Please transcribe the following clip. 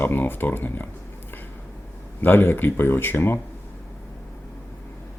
Вторгнення. Далі я кліпаю очима.